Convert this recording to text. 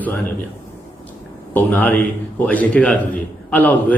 စွမ်းတယ်ဗျ။ပုဏ္ဏားတွေဟိုအရင်ခေတ်ကသူတွေအဲ့လောက်လွယ်။